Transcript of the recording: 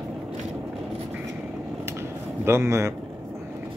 Данная